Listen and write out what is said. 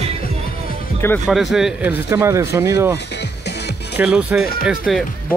¿Qué les parece el sistema de sonido que luce este?